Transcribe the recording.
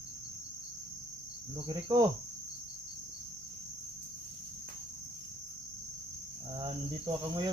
Hello, Kiriko. Nandito ako ngayon.